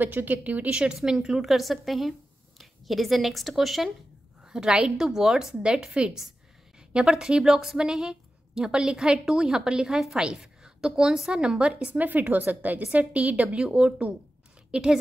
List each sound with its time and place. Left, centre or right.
0.0 s a woman's voice: right; by 3.9 s centre
4.5 s a woman's voice: centre
11.9 s a woman's voice: right; by 15.0 s centre